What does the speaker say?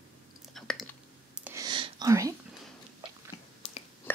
Okay. All right.